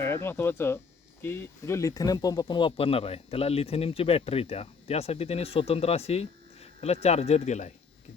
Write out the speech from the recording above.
सगळ्यात महत्त्वाचं की जो लिथियम पंप आपण वापरणार आहे त्याला लिथियमची बॅटरी त्यासाठी त्यांनी स्वतंत्र अशी त्याला चार्जर दिला आहे की.